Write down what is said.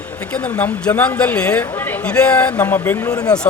ಯಾಕೆಂದರೆ ನಮ್ಮ ಜನಾಂಗದಲ್ಲಿ ಇದೇ ನಮ್ಮ ಬೆಂಗಳೂರಿನ.